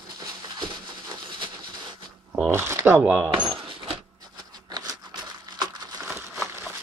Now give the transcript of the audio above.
Mahtavaa!